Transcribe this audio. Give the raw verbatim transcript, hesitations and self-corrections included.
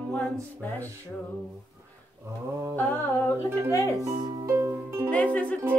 Special. Oh. Oh, look at this. This is a